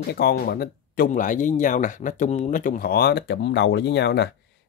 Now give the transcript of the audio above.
Cái con mà nó chung lại với nhau nè, nó chung họ, nó chụm đầu lại với nhau nè.